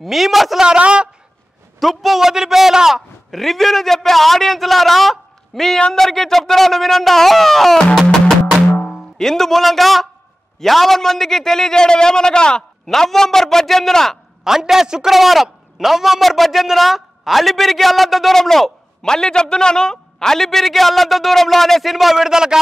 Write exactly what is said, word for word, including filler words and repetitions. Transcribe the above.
మీమర్స్లారా, తుప్పు వదిలిపోయేలా రివ్యూలు చెప్పే ఆడియన్స్ లారా, మీ అందరికీ చెప్తున్నాను వినండి. ఇందు మూలంగా యావన్ మందికి తెలియజేయడం ఏమనగా, నవంబర్ పద్దెనిమిదిన అంటే శుక్రవారం నవంబర్ పద్దెనిమిదిన అలిపిరికి అల్లంత దూరంలో, మళ్ళీ చెప్తున్నాను, అలిపిరికి అల్లంత దూరంలో అనే సినిమా విడుదల.